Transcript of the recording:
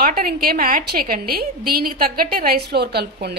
Water ఇంకేం add చేయకండి, దీనికి తగ్గట్టే రైస్ ఫ్లోర్ కలుపుకోండి.